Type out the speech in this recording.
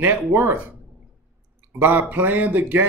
Net worth by playing the game.